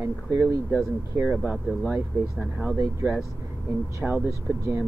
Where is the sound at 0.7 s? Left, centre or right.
Right.